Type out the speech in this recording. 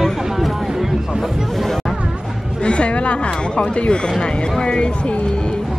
มันใช้เวลาหาว่าเขาจะอยู่ตรงไหน Where is he?